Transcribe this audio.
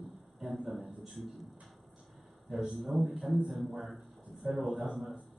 Implement the treaty. There's no mechanism where the federal government